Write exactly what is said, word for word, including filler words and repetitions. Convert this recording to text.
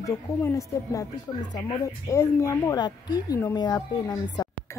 Yo como en este platico, mis amores, es mi amor aquí y no me da pena, mis amores.